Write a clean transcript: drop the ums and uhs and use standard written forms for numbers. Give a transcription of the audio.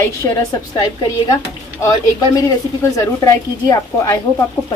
Like share और subscribe करिएगा और एक बार मेरी रेसिपी को ज़रूर ट्राई कीजिए। आपको I hope आपको।